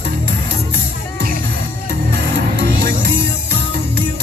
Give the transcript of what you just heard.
Ngoài kia bao nhiêu.